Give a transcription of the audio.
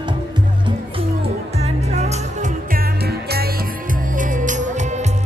สู้กันเพราะต้องจำใจสู้